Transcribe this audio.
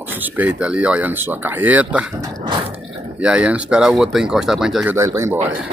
Suspeita ali, olhando sua carreta. E aí vamos esperar o outro encostar pra gente ajudar ele pra ir embora.